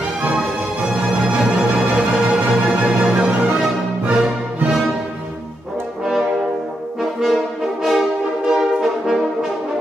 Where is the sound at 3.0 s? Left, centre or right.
Right.